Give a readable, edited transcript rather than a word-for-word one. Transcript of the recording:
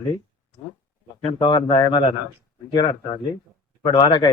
Laxman power దయవలన మంచిగా నడుస్తుంది ఇప్పటి వరకు.